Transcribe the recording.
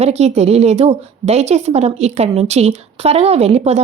ఎవరికీ తెలియలేదు. దయచేసి మనం ఇక్కడి నుంచి త్వరగా వెళ్ళిపోదాం.